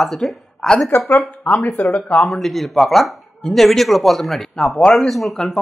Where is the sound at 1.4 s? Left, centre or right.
Left.